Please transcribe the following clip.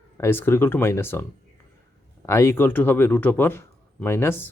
I square equal to -1, I equal to হবে root over minus.